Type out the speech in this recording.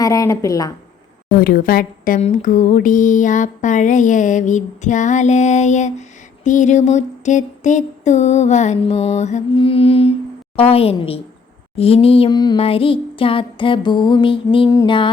Narayana Pillai. ഒരു വട്ടം കൂടി ആ പഴയ വിദ്യാലയ തിരുമുറ്റത്തെത്തുവാൻ മോഹം. ONV. ഇനിയും മരിക്കാത്ത ഭൂമി നിന്നാ.